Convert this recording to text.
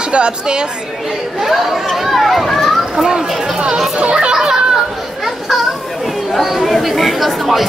Should go upstairs. Come on. Okay, we're going to go somewhere.